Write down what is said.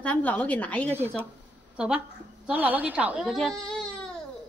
咱们姥姥给拿一个去，走，走吧，走，姥姥给找一个去。